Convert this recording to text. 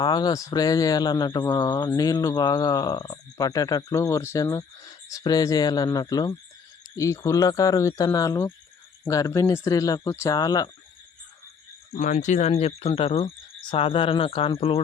బాగా స్ప్రే చేయాలన్నట్టు, నీళ్లు బాగా పట్టేటట్లు వరిచేను స్ప్రే చేయాలన్నట్లు. ఈ కుల్లకారు విత్తనాలు గర్భిణీ స్త్రీలకు చాలా మంచిదని చెప్తుంటారు. సాధారణ కాన్పులు కూడా.